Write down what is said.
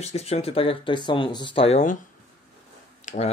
Wszystkie sprzęty, tak jak tutaj są, zostają.